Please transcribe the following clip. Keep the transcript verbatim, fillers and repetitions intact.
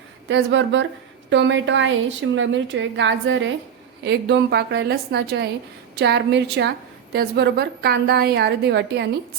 त्याचबरोबर टोमॅटो आहे, शिमला मिरची आहे, गाजर आहे, एक दोन पाकळ्या लसणाच्या आहे, चार मिरच्या, त्याचबरोबर कांदा आहे अर्धी वाटी आणि.